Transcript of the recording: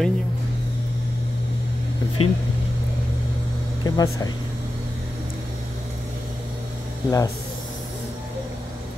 En fin, ¿qué más hay? Las